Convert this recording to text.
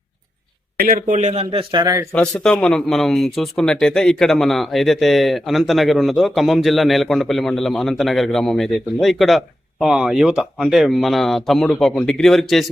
Broiler కోళ్ళు ఏంటంటే steroids. ప్రస్తుతం మనం చూసుకున్నట్టయితే ఇక్కడ మన ఏదైతే అనంతనగర్ ఉన్నదో, ఖమ్మం జిల్లా నేలకొండపల్లి మండలం అనంతనగర్ గ్రామం ఏదైతే ఉందో, ఇక్కడ యువత అంటే మన తమ్ముడు పాపం డిగ్రీ వరకు చేసి.